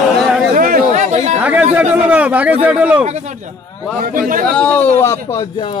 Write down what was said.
आगे से हटो लोग, आगे से हटो लोग। वापस जाओ, वापस जाओ।